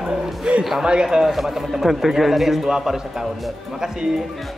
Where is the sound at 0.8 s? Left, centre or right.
Right.